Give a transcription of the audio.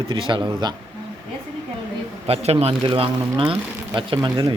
செலவு தான். பச்சை மஞ்சள் வாங்கினோம்னா பச்சை மஞ்சளும்.